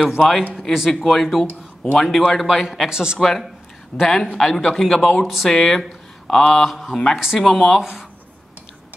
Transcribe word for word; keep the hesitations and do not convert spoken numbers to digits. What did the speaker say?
Y is equal to one divided by x square. Then I'll be talking about, say, uh, maximum of.